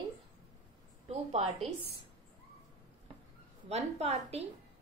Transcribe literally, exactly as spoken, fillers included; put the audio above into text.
Two parties. One party.